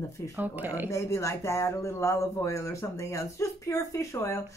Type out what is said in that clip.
The fish oil, maybe like that, a little olive oil or something else, just pure fish oil.